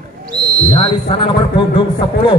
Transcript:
Ya, di sana nomor punggung 10.